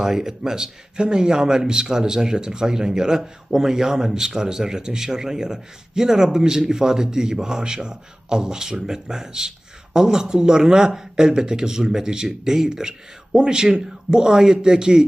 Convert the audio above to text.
Etmez. Femen ya'mel miskale zerretin hayran yara ve men ya'mel miskale zerretin şerren yara. Yine Rabbimizin ifade ettiği gibi haşa Allah zulmetmez. Allah kullarına elbette ki zulmedici değildir. Onun için bu ayetteki